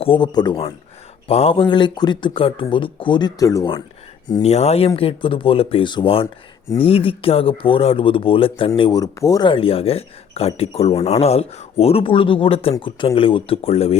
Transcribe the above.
கோபப்படுவான். பாவங்களை குறித்து காட்டும்போது கொதித்தெழுவான். நியாயம் கேட்பது போல பேசுவான். நீதிக்காக போராடுவது போல தன்னை ஒரு போராளியாக காட்டிக்கொள்வான். ஆனால் ஒரு பொழுது கூட தன் குற்றங்களை ஒத்துக்கொள்ளவே